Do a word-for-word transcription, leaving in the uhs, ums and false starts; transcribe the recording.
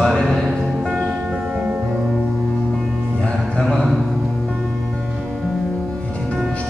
Soarele, iartă-mă, e timpul.